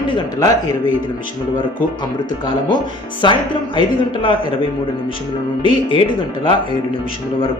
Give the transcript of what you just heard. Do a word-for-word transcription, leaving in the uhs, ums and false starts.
గంటల ఇరవై ఐదు నిమిషముల వరకు. అమృతకాలము సాయంత్రం ఐదు గంటల ఇరవై మూడు నిమిషముల నుండి ఏడు గంటల ఏడు నిమిషముల వరకు.